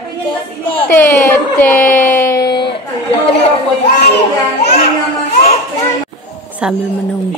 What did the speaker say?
Tete. Sambil menunggu.